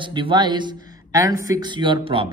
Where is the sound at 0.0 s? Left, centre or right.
Centre.